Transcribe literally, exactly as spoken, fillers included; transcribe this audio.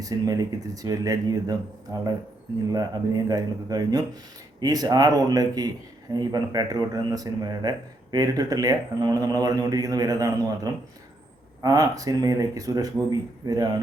സിനിമയിലേക്ക് തിരിച്ചു വരില്ല. ജീവിതം, ആളുടെ ഇനിയുള്ള അഭിനയം കാര്യങ്ങളൊക്കെ കഴിഞ്ഞു. ഈ ആ റോളിലേക്ക് ഈ പറഞ്ഞ പാട്രിയോട്ട് എന്ന സിനിമയുടെ പേരിട്ടിട്ടില്ല, നമ്മൾ നമ്മൾ പറഞ്ഞുകൊണ്ടിരിക്കുന്ന പേര് അതാണെന്ന് മാത്രം. ആ സിനിമയിലേക്ക് സുരേഷ് ഗോപി വരികയാണ്.